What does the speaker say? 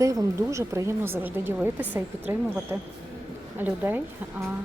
Вам дуже приємно завжди ділитися і підтримувати людей.